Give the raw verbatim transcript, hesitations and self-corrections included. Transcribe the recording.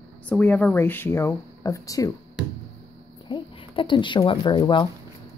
So we have a ratio of two. Okay, that didn't show up very well.